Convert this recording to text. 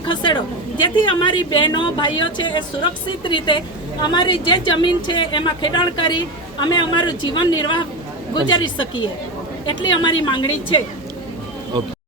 ખસેડો, જેથી અમારી બહેનો ભાઈઓ છે એ સુરક્ષિત રીતે અમારી જે જમીન છે એમાં ખેડાણ કરી અમે અમારું જીવન નિર્વાહ ગુજારી શકીએ, એટલી અમારી માંગણી છે. ઓકે.